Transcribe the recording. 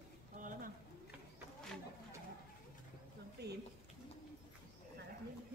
พอแล้วมั้ง เครื่องฟิล์ม